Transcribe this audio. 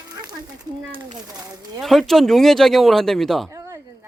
반짝 빛나는 거 줘야지. 혈전 용해 작용을 한답니다. 여기.